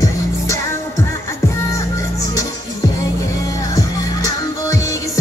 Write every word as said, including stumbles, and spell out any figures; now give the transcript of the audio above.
쌍파가 됐지. Yeah, yeah. 안 보이게.